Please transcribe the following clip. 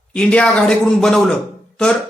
India आघाडीकडून बनवलं तर.